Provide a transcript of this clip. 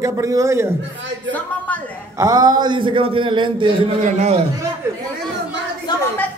¿Qué ha perdido ella? Somos males. Ah, dice que no tiene lente y así no mira nada. Somos.